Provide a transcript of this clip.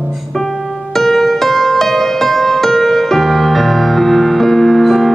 (no speech)